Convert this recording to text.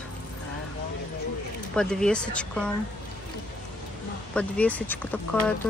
Подвесочка. Подвесочка такая.